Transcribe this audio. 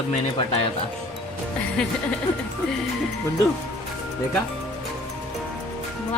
मैंने पटाया था। बुद्धू देखा।